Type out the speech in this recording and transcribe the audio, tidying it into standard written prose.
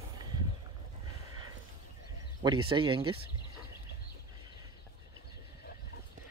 What do you say, Angus?